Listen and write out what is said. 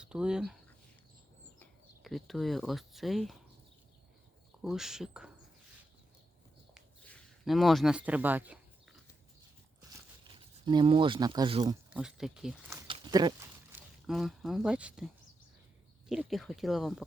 Квітує. Квітує ось цей кущик. Не можна стрибати. Не можна, кажу. Ось такі. Три. О, бачите? Тільки хотіла вам показати.